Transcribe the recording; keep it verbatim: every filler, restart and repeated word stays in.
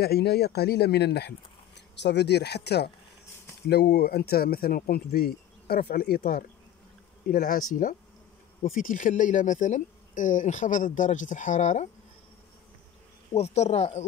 عناية قليلة من النحل. Ça veut dire حتى لو أنت مثلا قمت برفع الإطار إلى العاسلة، وفي تلك الليلة مثلا آه، انخفضت درجة الحرارة واضطر.